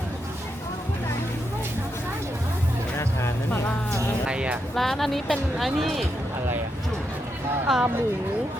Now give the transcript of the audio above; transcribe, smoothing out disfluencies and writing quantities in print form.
น่าทานนะเนี่ยอะไรอ่ะ ร้านอันนี้เป็นไอ้นี่ อะไรอ่ะ หมู